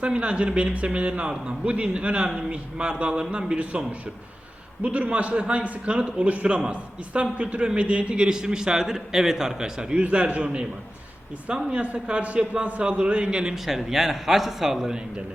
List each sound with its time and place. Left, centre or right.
0.0 s a man's voice: right
10.0 s a man's voice: right
13.7 s a man's voice: centre